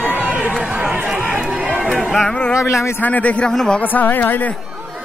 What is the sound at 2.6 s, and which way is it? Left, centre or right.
Speech, left.